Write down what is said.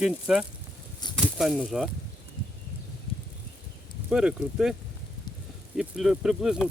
Кинь це, дістань ножа, перекрути і приблизно.